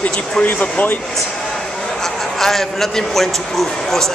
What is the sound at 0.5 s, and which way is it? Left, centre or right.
Speech, left.